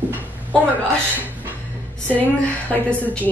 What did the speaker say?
Oh my gosh. Sitting like this with jeans.